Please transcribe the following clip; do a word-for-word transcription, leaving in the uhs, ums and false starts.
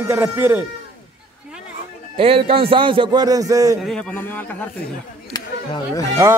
Que respire. El cansancio, acuérdense. Te dije, pues no me va a alcanzar, te dije. Ah.